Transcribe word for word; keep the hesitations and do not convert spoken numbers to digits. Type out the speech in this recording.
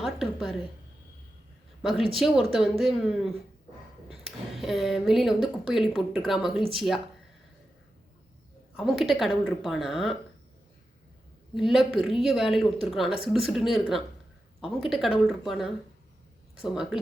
யார்கிட்ட இருப்பார்? மகிழ்ச்சியாக ஒருத்தன் வந்து வெளியில் வந்து குப்பை அள்ளி போட்டுருக்கிறான் மகிழ்ச்சியாக, அவன்கிட்ட கடவுள் இருப்பானா? இல்லை பெரிய வேலையில் ஒருத்தர் இருக்கிறான், ஆனால் சுடு சுடுன்னு இருக்கிறான், அவன்கிட்ட கடவுள் இருப்பானா? ஸோ மகிழ்ச்சி.